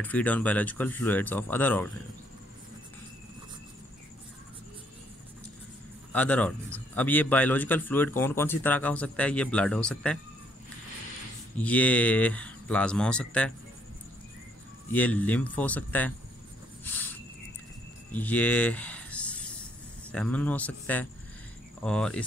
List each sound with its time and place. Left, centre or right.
0.0 s a man's voice: centre
6.1 s a man's voice: centre
11.5 s a man's voice: centre
14.9 s a man's voice: centre
16.8 s a sound: centre
20.1 s a man's voice: centre